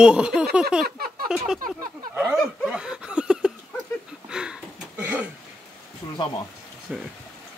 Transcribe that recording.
아유, 좋아. 술 삼아.